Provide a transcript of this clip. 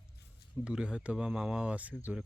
দূরে হয়তো বা মামাও আছে, জোরে।